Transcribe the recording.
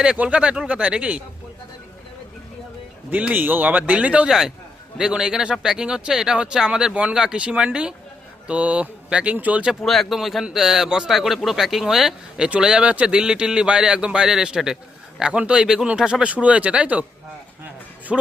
রে কলকাতায় টলকাতায় নাকি? দিল্লি, ও আবার দিল্লিতেও যায়। দেখুন এখানে সব প্যাকিং হচ্ছে। এটা হচ্ছে আমাদের বনগাঁ কৃষি মান্ডি। তো প্যাকিং চলছে পুরো একদম ওইখান বস্তায় করে পুরো প্যাকিং হয়ে চলে যাবে হচ্ছে দিল্লি টিল্লি বাইরে, একদম বাইরের স্টেটে। এখন তো এই বেগুন উঠা সবে শুরু হয়েছে, তাই তো? শুরু।